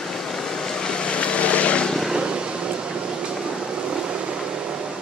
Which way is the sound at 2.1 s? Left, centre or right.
Right.